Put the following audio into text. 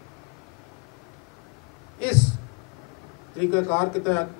इस तरीक़ाकार के तहत।